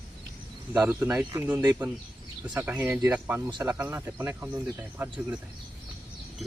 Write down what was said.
दारू तर नाहीच पिऊन दोन दे, पण तसा काही नाही, जिराक पान मसाला खाल ना ते पण नाही खाऊन दोन देत आहे, फार झगडत आहे.